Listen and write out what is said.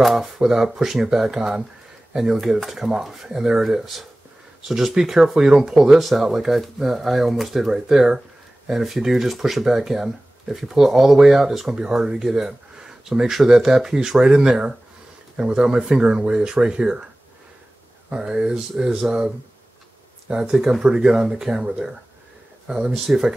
Off without pushing it back on, and you'll get it to come off. And there it is. So just be careful you don't pull this out like I almost did right there. And if you do, just push it back in. If you pull it all the way out, it's going to be harder to get in. So make sure that that piece right in there, and without my finger in the way, is right here. All right, I think I'm pretty good on the camera there. Let me see if I can.